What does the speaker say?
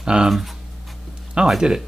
Oh, I did it.